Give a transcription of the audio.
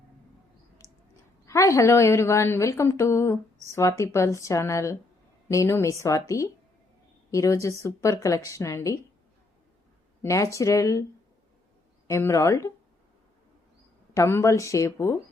Hi, hello everyone, welcome to Swathi Pearls channel. నేను మీ స్వాతి. ఈరోజు super collection అండి. Natural emerald tumble shape.